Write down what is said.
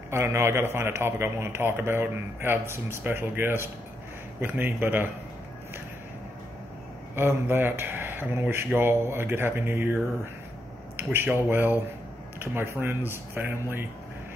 I don't know, I gotta find a topic I want to talk about and have some special guest with me, but other than that, I want to wish y'all a good happy new year. Wish y'all well, to my friends, family.